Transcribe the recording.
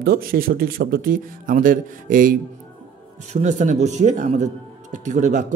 সেই সঠিক শব্দটি আমাদের এই শূন্যস্থানে বসিয়ে আমাদের একটি করে বাক্য।